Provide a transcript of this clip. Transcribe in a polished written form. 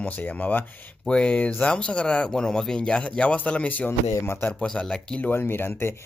Se llamaba. Pues vamos a agarrar, bueno, más bien ya va a estar la misión de matar pues a la Kilo Almirante.